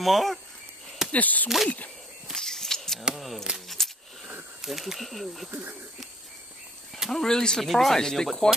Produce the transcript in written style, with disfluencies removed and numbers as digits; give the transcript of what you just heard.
More? They're sweet. Oh. I'm really surprised. They're quite